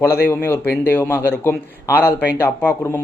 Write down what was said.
குலதெய்வமே ஒரு பெண் தெய்வமாக இருக்கும். ஆறாவது பாயிண்ட், அப்பா குடும்பம்.